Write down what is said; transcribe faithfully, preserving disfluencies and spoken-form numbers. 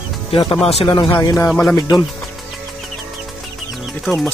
Tinatamaan sila ng hangin na malamig doon. Ito, mas